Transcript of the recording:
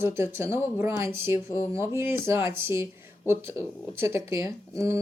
Це новобранців, мобілізації. От це таке.